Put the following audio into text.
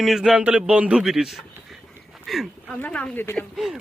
Bridge নাম তাহলে বন্ধু ব্রিজ। আমরা নাম দিয়ে দিলাম।